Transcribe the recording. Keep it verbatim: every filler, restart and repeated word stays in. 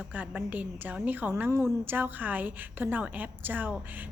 กาดบันเด่นเจ้า นี่ของนางงุนเจ้าขายถั่วเน่าแอปเจ้า